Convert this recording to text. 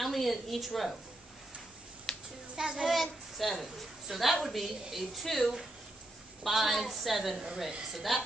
How many in each row? 7. 7. So that would be a 2 by 7 array. So that